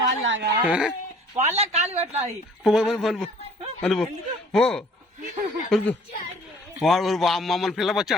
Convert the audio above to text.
వాళ్ళ కాలు పెట్టాలి. పో, పో, పో, పో, పో, పో, పో. ఉరుకు. వాడు మమ్మల్ని పిల్ల బచ్చా.